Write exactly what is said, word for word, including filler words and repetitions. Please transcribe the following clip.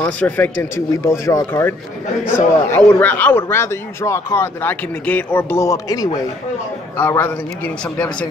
Monster effect into we both draw a card. So uh, I would ra- I would rather you draw a card that I can negate or blow up anyway, uh, rather than you getting some devastating.